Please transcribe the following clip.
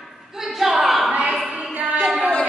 Good job. Nicely done. Good boy.